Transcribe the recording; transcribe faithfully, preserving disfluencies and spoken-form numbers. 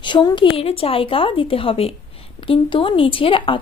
সঙ্গীর জায়গা দিতে হবে, কিন্তু নিজের।